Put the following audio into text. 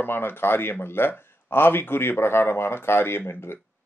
காரியம் அல்ல, ஆவிக்குரிய பிரகாரமான காரியம் என்று.